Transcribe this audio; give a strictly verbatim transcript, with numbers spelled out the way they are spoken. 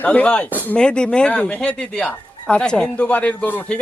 দাদু ভাই। মেহেদি, মেহেদি। হ্যাঁ, মেহেদি দিয়া। আচ্ছা। হিন্দু বাড়ির গরু, ঠিক।